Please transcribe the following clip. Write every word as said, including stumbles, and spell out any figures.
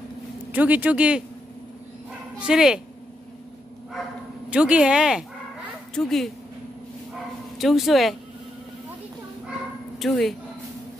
저기 저기 시리 저기 해. 저기 청소해. 저기.